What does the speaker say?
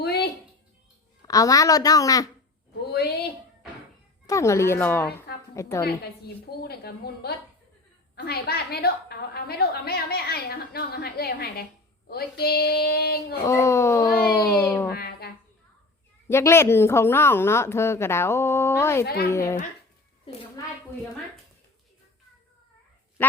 ปุย เอามารถน้องนะ ปุย ตั้งเรียรอ ครับ ไอ้ตัวนี้ นั่นกับสีผู้นั่นกับมุนเบิดเอาให้บาทแม่ลูกเอาแม่ลูกเอาแม่เอาแม่ไอ้เอาน้องเอาให้เอ้ยเอาให้ได้โอ้ยเก่ง โอ้ ยมากะ อยากเล่นของน้องเนาะเธอก็ได้โอ้ยปุ๋ยเอ้ย ถึงน้ำลายปุยกันมา